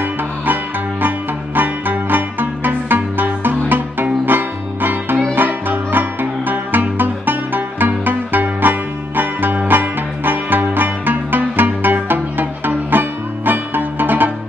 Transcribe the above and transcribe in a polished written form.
(no speech)